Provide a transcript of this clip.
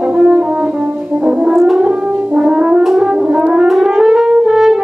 (no speech)